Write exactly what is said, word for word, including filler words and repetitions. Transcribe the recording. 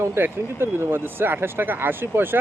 এক রিঙ্গিতের বিনিময় দিচ্ছে আঠাশ টাকা আশি পয়সা।